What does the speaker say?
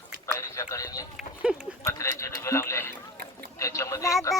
पायरीच्या कडेने पत्र्याचे डबे लावले आहेत, त्याच्यामध्ये.